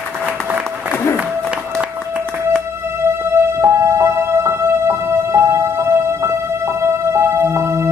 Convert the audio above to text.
(no speech)